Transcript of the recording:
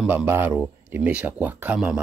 Ambalo limeshakuwa kama.